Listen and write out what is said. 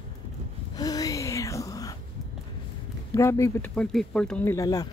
Ay, nako. Grabe, beautiful people itong nilalakad.